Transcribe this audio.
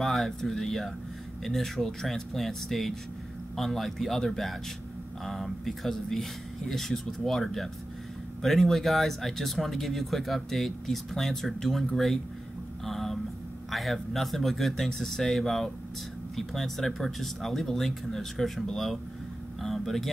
Through the initial transplant stage, unlike the other batch, because of the issues with water depth. But anyway, guys, I just wanted to give you a quick update. These plants are doing great. I have nothing but good things to say about the plants that I purchased. I'll leave a link in the description below. But again,